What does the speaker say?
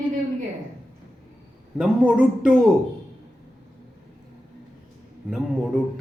ಇದೆ ಇವನಿಗೆ. ನಮ್ಮೊಡುಟ್ಟು, ನಮ್ಮೊಡುಟ್ಟು.